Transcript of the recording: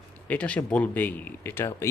এটা সে বলবেই। এটা।